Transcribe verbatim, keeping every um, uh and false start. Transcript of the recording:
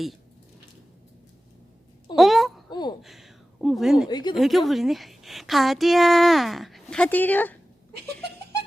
어머! 어머. 어머, 왜 어머, 애교도 애교 부리네. 가디야, 가디 이리 와.